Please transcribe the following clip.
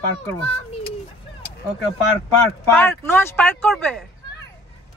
Park করবো। Okay, park park park. Park, Nuhash park করবে।